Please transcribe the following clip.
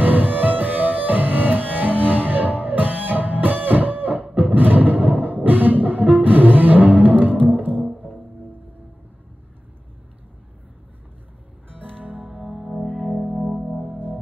(no speech)